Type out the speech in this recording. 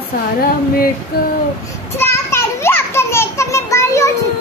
सारा मेकअप।